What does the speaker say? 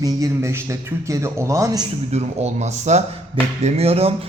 2025'te Türkiye'de olağanüstü bir durum olmazsa beklemiyorum.